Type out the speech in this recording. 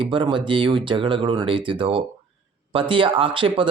ಇಬ್ಬರ ಮಧ್ಯೆಯೂ ಜಗಳಗಳು ನಡೆಯುತ್ತಿದ್ದವು. ಪತಿಯ ಆಕ್ಷೇಪದ.